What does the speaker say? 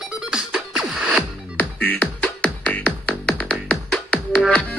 (no speech)